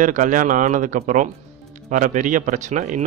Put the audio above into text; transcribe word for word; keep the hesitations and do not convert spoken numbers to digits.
கல்யாணம் ஆனதுக்கப்புறம் வர பெரிய பிரச்சனை. இன்னும்.